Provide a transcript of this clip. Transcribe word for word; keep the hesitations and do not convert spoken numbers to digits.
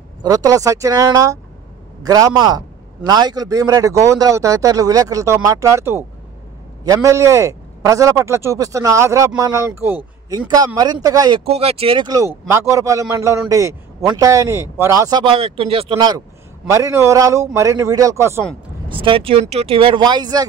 రుత్తుల సత్యనారాయణ, గ్రామ నాయకులు భీమిరెడ్డి గోవిందరావు తదితరులు విలేకరులతో మాట్లాడుతూ ఎమ్మెల్యే ప్రజల పట్ల చూపిస్తున్న ఆదరాభిమానాలకు ఇంకా మరింతగా ఎక్కువగా చేరికలు మాకవరపాలెం మండలం నుండి ఉంటాయని వారు ఆశాభావం వ్యక్తం చేస్తున్నారు. మరిన్ని వివరాలు, మరిన్ని వీడియోల కోసం stay tune to T V Vizag.